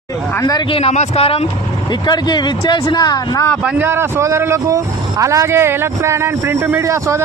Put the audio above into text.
అందరికీ నమస్కారం. ఇక్కడికి విచ్చేసిన నా బంజారా సోదరులకు, అలాగే electronic and print media సోదరులకు.